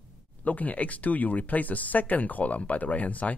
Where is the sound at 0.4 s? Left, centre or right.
Left.